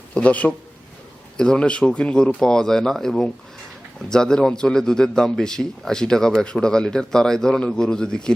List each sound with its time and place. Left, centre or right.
0.1 s a man's voice: centre